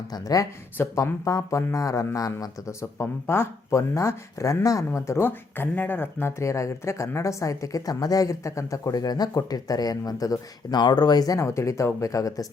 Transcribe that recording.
ಅಂತಂದರೆ ಸೊ ಪಂಪ, ಪೊನ್ನ, ರನ್ನ ಅನ್ನುವಂಥದ್ದು. ಸೊ ಪಂಪ, ಪೊನ್ನ, ರನ್ನ ಅನ್ನುವಂಥವ್ರು ಕನ್ನಡ ರತ್ನಾತ್ರಿಯರಾಗಿರ್ತಾರೆ. ಕನ್ನಡ ಸಾಹಿತ್ಯಕ್ಕೆ ತಮ್ಮದೇ ಆಗಿರ್ತಕ್ಕಂಥ ಕೊಡುಗೆಗಳನ್ನು ಕೊಟ್ಟಿರ್ತಾರೆ ಅನ್ನುವಂಥದ್ದು. ಇದನ್ನ ಆರ್ಡರ್ ವೈಸೇ ನಾವು ತಿಳಿತಾ ಹೋಗಬೇಕಾಗುತ್ತೆ.